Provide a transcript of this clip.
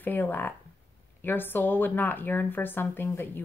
Fail at. Your soul would not yearn for something that you